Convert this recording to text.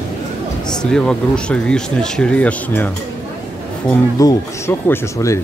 Слева груша, вишня, черешня, фундук. Что хочешь, Валерий?